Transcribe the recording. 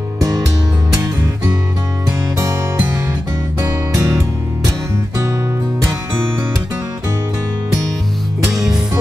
(no speech)